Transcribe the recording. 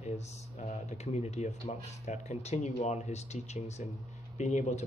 Is the community of monks that continue on his teachings and being able to